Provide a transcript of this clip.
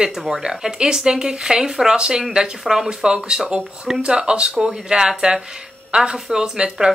Fit te worden. Het is denk ik geen verrassing dat je vooral moet focussen op groenten als koolhydraten, aangevuld met